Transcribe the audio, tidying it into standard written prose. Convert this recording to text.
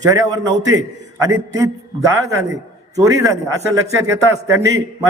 चेहऱ्यावर नव्हते आणि ती गाळ झाले, चोरी झाली असं लक्षात येताच त्यांनी.